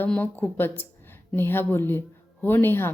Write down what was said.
मग खूपच. नेहा बोलली. हो नेहा.